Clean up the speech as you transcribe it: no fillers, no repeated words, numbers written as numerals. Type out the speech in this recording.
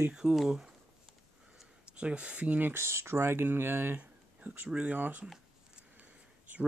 Cool. It's like a phoenix dragon guy. He looks really awesome. It's